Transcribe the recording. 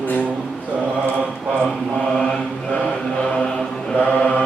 สัพพมังคลัง รั